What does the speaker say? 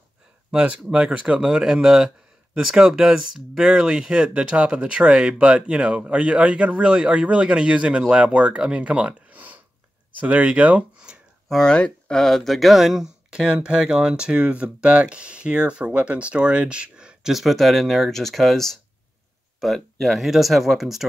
Microscope mode, and the scope does barely hit the top of the tray, but you know, are you really going to use him in lab work? I mean, come on. So there you go. All right, the gun can peg onto the back here for weapon storage. Just put that in there just 'cause. But yeah, he does have weapon storage.